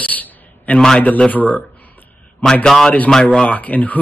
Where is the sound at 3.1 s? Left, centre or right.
Centre.